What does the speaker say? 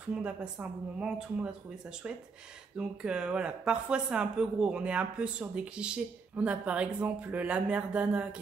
Tout le monde a passé un bon moment, tout le monde a trouvé ça chouette. Donc voilà, parfois c'est un peu gros, on est un peu sur des clichés. On a par exemple la mère d'Anna qui